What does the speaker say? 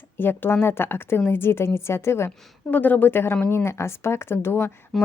як планета активних дій та ініціативи, буде робити гармонійний аспект до